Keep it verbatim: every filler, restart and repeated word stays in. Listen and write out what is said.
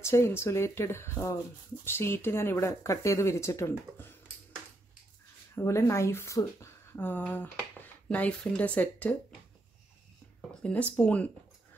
Insulated sheet ഞാൻ ഇവിടെ cut ചെയ്ത് വിരിച്ചിട്ടുണ്ട്. അതുപോലെ നൈഫ്, നൈഫിന്റെ സെറ്റ്, പിന്നെ സ്പൂൺ.